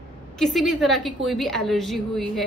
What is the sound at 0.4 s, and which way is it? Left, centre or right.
A woman's voice, centre.